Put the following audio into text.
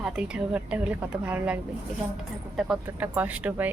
তাড়াতাড়ি ঠাকুর ঘরটা হলে কত ভালো লাগবে। এখানটা ঠাকুরটা কতটা কষ্ট পায়।